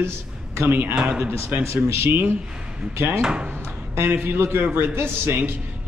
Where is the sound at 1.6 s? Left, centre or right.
Right.